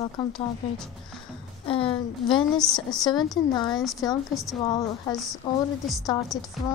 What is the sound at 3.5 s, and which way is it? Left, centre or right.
Speech, centre.